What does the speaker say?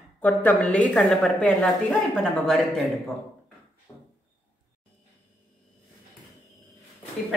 கொத்தமல்லி, கடலைப்பருப்பு எல்லாத்தையும் இப்போ நம்ம வறுத்து எடுப்போம். இப்போ